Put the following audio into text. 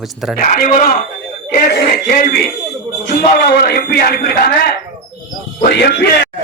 அனைவரும் கேட்கிற கேள்வி சும்மாவா ஒரு எம்பி அனுப்பியிருக்காங்க. ஒரு எம்பி.